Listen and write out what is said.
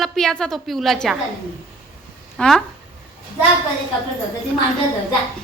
पियाचा तो पिवला चहा. हा. जा पहिले कपडे धुतो, ती मांडर जा.